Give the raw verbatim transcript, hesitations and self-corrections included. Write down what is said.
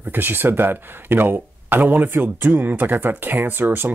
Because she said that, you know, I don't want to feel doomed, like I've got cancer or some